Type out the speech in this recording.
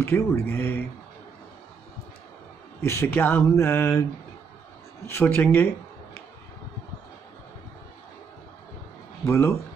के उड़ गए। इससे क्या हम सोचेंगे? बोलो।